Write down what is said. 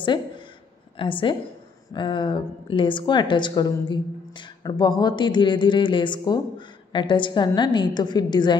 से ऐसे लेस को अटैच करूँगी और बहुत ही धीरे धीरे लेस को अटैच करना, नहीं तो फिर डिज़ाइन।